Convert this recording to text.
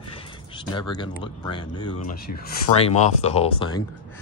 It's never going to look brand new unless you frame off the whole thing.